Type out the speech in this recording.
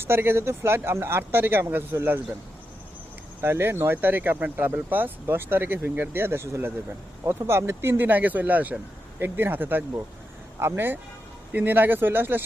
তারিখে যেহেতু ফ্লাইট, আপনি 8 তারিখে আমার কাছে চলে আসবেন। তাহলে 9 তারিখে আপনার ট্রাভেল পাস, 10 তারিখে ফিঙ্গার দিয়ে দেশে চলে যাবেন। অথবা আপনি 3 দিন আগে চলে আসেন, একদিন হাতে থাকবো। আপনি 3 দিন আগে চলে আসলে।